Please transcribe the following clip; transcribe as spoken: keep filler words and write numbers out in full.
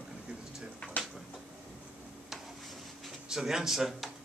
Going to give us a table point squared. So the answer.